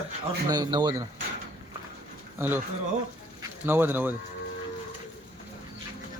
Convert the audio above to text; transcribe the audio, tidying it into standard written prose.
नाही, 90 ना. हॅलो, 90 90.